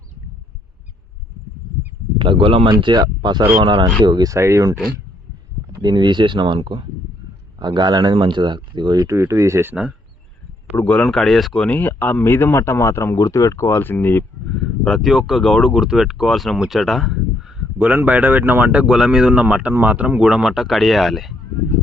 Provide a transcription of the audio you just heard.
ఇట్లా గొల మంచిగా పసరు కొనాలంటే ఒక సైడ్ ఉంటే దీన్ని తీసేసినాం అనుకో, ఆ గాలి అనేది మంచిగా తాకుతుంది. ఇగో ఇటు ఇటు తీసేసిన. ఇప్పుడు గొలను కడిగేసుకొని ఆ మీద మట్ట మాత్రం గుర్తుపెట్టుకోవాల్సింది, ప్రతి ఒక్క గౌడు గుర్తుపెట్టుకోవాల్సిన ముచ్చట, గొలను బయట పెట్టినామంటే గొల మీద ఉన్న మట్టను మాత్రం గూడమట్ట కడిగేయాలి.